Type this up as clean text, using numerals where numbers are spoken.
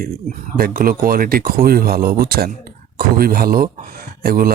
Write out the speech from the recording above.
ব্যাগগুলো কোয়ালিটি খুবই ভালো, বুঝছেন, খুবই ভালো এগুলা।